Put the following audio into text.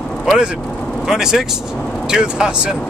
What is it? 26th? 2000.